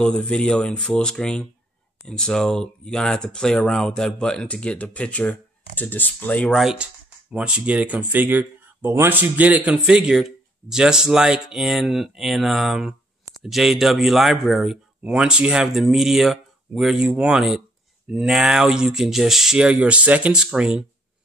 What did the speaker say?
The video in full screen. And so you're gonna have to play around with that button to get the picture to display right once you get it configured. But once you get it configured, just like in JW Library, once you have the media where you want it, now you can just share your second screen.